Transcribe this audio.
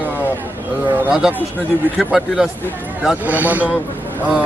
राधाकृष्णजी विखे पाटील असतील, त्याचप्रमाणे.